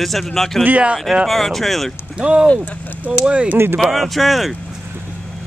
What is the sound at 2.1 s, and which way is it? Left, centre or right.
Speech, right.